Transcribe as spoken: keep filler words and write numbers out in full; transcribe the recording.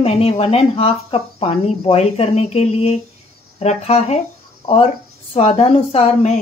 मैंने one and half cup पानी boil करने के लिए रखा है और स्वादानुसार मैं।